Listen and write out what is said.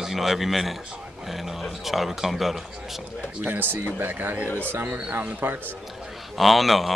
You know, every minute, and try to become better. So. We're going to see you back out here this summer, out in the parks? I don't know.